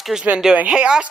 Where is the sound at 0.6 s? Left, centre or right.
Right.